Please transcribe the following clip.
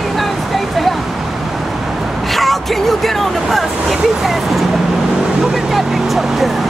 The United States of heaven. How can you get on the bus if he passes you by? You get that big church.